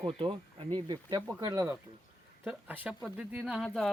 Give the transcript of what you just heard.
होतो आणि बिबट्या पकडला जातो. तर अशा पद्धतीनं हा जाळा.